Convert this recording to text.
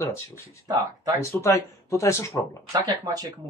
Federacji Rosyjskiej. Tak. Więc tutaj jest już problem. Tak jak Maciek